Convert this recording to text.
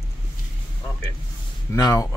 Okay. Now,